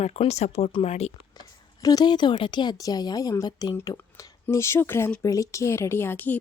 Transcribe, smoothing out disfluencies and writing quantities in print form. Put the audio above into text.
ಮಾಡ್ಕೊಂಡು ಸಪೋರ್ಟ್ ಮಾಡಿ. ಹೃದಯದ ಒಡತಿ ಅಧ್ಯಾಯ 88. ನಿಶು ಗ್ರಂಥ್ ಬೆಳಿಗ್ಗೆಯೇ ರೆಡಿಯಾಗಿ.